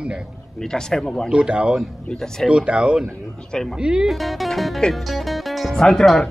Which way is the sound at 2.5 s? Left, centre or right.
Centre.